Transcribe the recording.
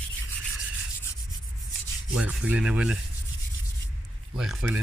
الله يغفر لنا وله، الله يغفر لنا.